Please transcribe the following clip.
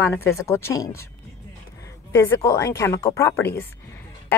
On a physical change. Physical and chemical properties.